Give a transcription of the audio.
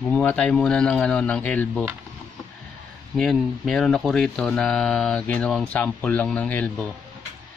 Gumawa tayo muna ng elbow. Ngayon, meron ako rito na ginawang sample lang ng elbow.